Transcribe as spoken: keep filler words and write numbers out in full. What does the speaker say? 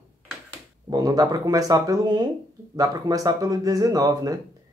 Bom, não dá para começar pelo um, dá para começar pelo dezenove, né?